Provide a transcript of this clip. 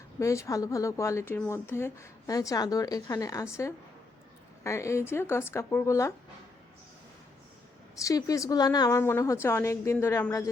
বেশ ভালো ভালো কোয়ালিটির মধ্যে চাদর এখানে আছে। আর এই যে গস কাপড়গুলা, থ্রি পিসগুলো না আমার মনে হচ্ছে অনেক দিন ধরে আমরা যে